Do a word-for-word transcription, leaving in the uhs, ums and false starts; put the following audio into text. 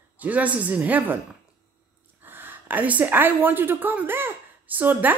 Jesus is in heaven. And he said, I want you to come there. So that